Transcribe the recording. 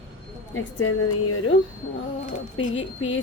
Next വരുന്നത് ഈ ഒരു.